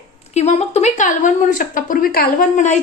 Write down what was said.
किंवा मग तुम्ही कालवण म्हणू शकता. पूर्वी कालवण म्हणायचे.